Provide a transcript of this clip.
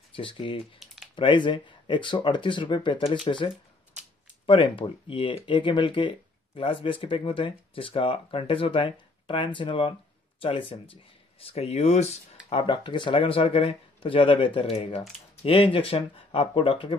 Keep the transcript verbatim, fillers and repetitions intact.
जिसकी प्राइस है एक सौ अड़तीस रुपये पैंतालीस पैसे पर एम्पुल। ये एक एम एल के ग्लास बेस के पैक में होते हैं, जिसका कंटेंट्स होता है ट्राइमसिनोलोन चालीस एम जी। इसका यूज़ आप डॉक्टर की सलाह के अनुसार करें तो ज़्यादा बेहतर रहेगा। ये इंजेक्शन आपको डॉक्टर के।